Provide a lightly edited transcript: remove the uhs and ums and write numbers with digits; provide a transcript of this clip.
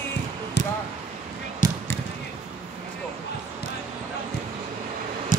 6-8。